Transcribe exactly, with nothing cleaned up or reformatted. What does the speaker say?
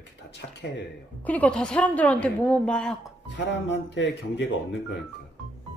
이렇게 다 착해요. 그러니까 다 사람들한테 네. 뭐 막 사람한테 경계가 없는 거니까.